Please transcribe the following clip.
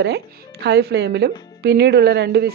വരെ ഹൈ ഫ്ലെയിമിലും പിന്നീടുള്ള 2